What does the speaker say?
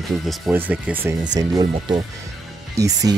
Después de que se incendió el motor. Y sí.